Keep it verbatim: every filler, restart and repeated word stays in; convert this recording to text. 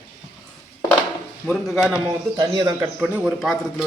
முருங்கைக்காய் நம்ம வந்து தனியாக தான் கட் பண்ணி ஒரு பாத்திரத்தில்.